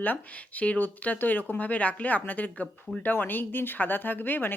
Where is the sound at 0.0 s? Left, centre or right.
Left.